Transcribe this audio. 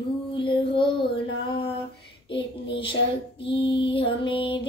भूल होना, इतनी शक्ति हमें।